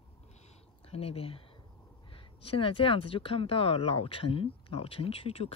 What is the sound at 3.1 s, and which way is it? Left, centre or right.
Speech, centre.